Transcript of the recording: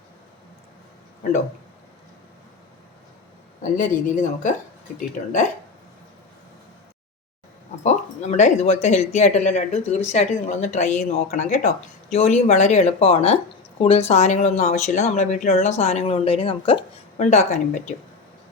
കണ്ടോ, നല്ല രീതിയിൽ നമുക്ക് കിട്ടിയിട്ടുണ്ട്. അപ്പോൾ നമ്മുടെ ഇതുപോലത്തെ ഹെൽത്തി ആയിട്ടുള്ള ലഡു തീർച്ചയായിട്ടും നിങ്ങളൊന്ന് ട്രൈ ചെയ്ത് നോക്കണം കേട്ടോ. ജോലിയും വളരെ എളുപ്പമാണ്. കൂടുതൽ സാധനങ്ങളൊന്നും ആവശ്യമില്ല. നമ്മളെ വീട്ടിലുള്ള സാധനങ്ങൾ കൊണ്ട് തന്നെ നമുക്ക് ഉണ്ടാക്കാനും പറ്റും.